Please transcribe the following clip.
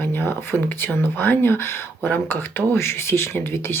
функціонування у рамках того, що з січня 2000